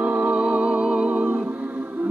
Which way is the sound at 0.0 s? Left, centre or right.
Right.